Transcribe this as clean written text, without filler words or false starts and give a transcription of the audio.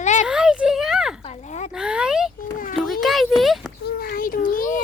ใช่จริงอ่ะ ป่าแรด ไหน ดูใกล้ๆสิ นี่ไงตรงนี้